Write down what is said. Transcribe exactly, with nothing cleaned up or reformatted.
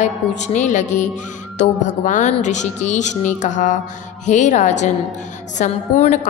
पूछने लगे तो भगवान ऋषिकेश ने कहा, हे राजन, संपूर्ण।